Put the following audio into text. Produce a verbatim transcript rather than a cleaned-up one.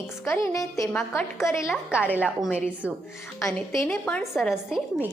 Mix કરીને તેમાં cut કરેલા કારેલા ઉમેરીશું અને તેને પણ સરસથી મિક્સ.